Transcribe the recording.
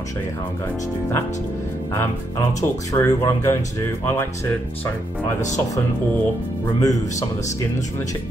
I'll show you how I'm going to do that. And I'll talk through what I'm going to do. I like to either soften or remove some of the skins from the chickpeas.